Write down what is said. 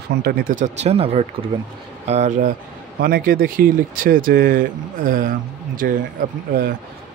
ফোনটা নিতে চাচ্ছেন অ্যাভয়েড করবেন। আর অনেকে দেখি লিখছে যে।